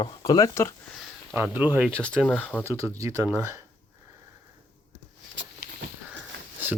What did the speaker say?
Колектор, а друга її частина отут от вдіта на.